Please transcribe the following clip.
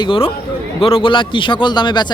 গরুগুলা কি সকল দামে বেচা?